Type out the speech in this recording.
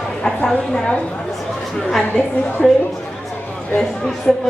I tell you now, and this is true, the streets of